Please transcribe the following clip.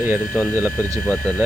எடுத்துகிட்டு வந்து எல்லாம் பிரித்து பார்த்ததில்.